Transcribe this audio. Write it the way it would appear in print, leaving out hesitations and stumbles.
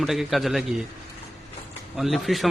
সময়টাকে কাজে লাগিয়ে অনলি ফ্রি।